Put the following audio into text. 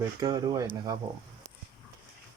เบเกอร์ด้วยนะครับผม